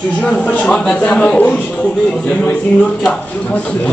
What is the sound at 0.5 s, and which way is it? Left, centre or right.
A man's voice, centre.